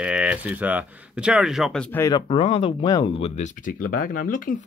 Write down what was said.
Yes, the charity shop has paid up rather well with this particular bag, and I'm looking